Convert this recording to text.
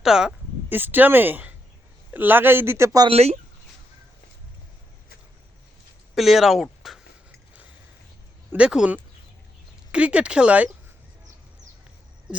স্ট্যাম্পে লাগাই দিতে পারলেই প্লেয়ার আউট। দেখুন, ক্রিকেট খেলায়।